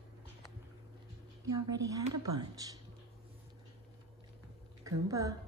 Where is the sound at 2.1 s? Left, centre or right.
Right.